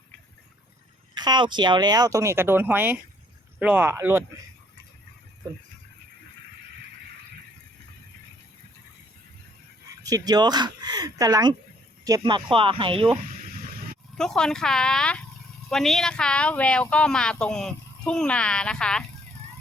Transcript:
ข้าวเขียวแล้ว ตรงนี้ก็โดนห้อย หล่อรถ ทิดโยก กำลังเก็บหมากคอให้อยู่ ทุกคนคะ วันนี้นะคะ แววก็มาตรงทุ่งนานะคะ